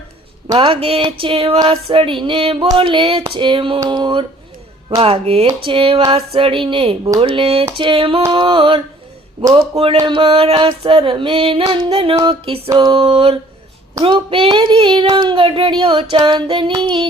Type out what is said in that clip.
વાગે છે વાસળીને બોલે છે મોર, વાગે છે વાસળીને બોલે છે મોર. ગોકુળ મારા સરમે નંદનો કિશોર. રૂપેરી રંગ ઢળ્યો ચાંદની.